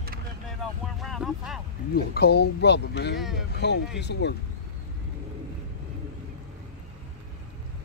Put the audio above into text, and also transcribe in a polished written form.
Eliminated off one round, I'm fine with that. You a cold brother, man. You a cold piece of work.